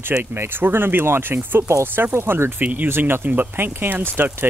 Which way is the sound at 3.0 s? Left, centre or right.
Right.